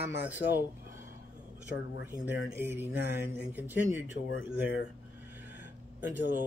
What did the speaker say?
I myself started working there in '89 and continued to work there until the